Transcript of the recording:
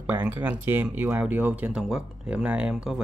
Bạn, các anh chị em yêu audio trên toàn quốc, thì hôm nay em có về.